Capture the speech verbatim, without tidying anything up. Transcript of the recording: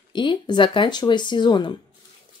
и заканчивая сезоном.